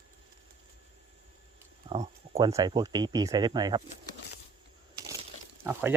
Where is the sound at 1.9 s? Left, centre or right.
Centre.